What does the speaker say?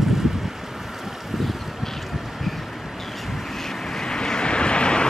(no speech)